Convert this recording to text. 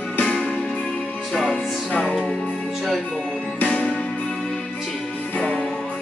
Giọt sầu rơi một chỉ còn.